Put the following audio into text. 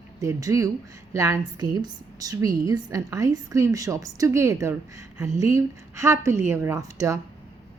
They drew landscapes, trees, and ice cream shops together and lived happily ever after.